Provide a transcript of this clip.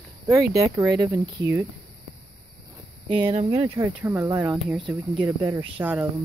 Very decorative and cute. And I'm going to try to turn my light on here so we can get a better shot of them.